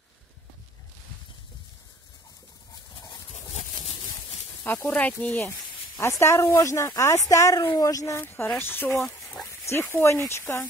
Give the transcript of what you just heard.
Аккуратнее. Осторожно, осторожно. Хорошо. Тихонечко.